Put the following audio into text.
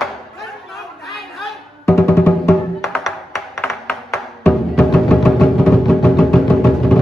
Kính mong đại lễ.